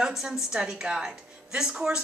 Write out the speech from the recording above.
Notes and Study Guide. This course